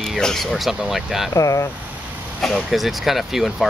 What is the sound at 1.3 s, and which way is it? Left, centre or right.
Speech, left.